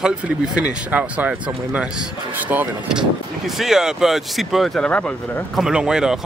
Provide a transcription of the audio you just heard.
Hopefully we finish outside somewhere nice. I'm starving. You can see Burj, you see Burj Al Arab over there. Come a long way though. I